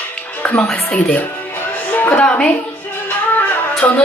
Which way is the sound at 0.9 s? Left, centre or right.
Left.